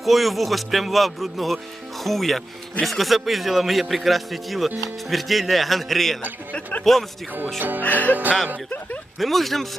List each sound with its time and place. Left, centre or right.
0.0 s a man's voice: centre
6.5 s a man's voice: left
8.1 s music: right
9.1 s a man's voice: centre